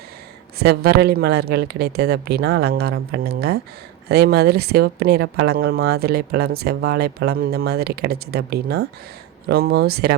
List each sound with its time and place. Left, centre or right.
0.6 s speech: right